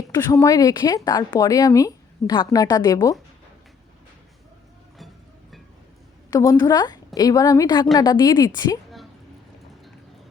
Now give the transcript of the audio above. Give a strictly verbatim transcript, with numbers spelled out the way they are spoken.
একটু সময় রেখে তারপরে আমি ঢাকনাটা দেব। তো বন্ধুরা, এইবার আমি ঢাকনাটা দিয়ে দিচ্ছি।